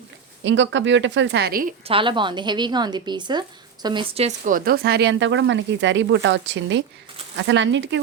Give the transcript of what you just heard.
ఇంకొక బ్యూటిఫుల్ శారీ, చాలా బాగుంది, హెవీగా ఉంది piece. So miss చేసుకోవద్దు. శారీ అంతా కూడా మనకి జరీ బూటా వచ్చింది. అసలు అన్నిటికీ.